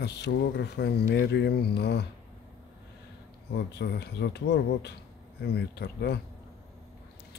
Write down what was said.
Осциллографа меряем на вот затвор, вот эмиттер, да.